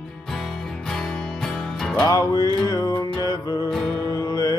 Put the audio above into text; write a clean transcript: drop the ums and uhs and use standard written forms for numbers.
I will never let.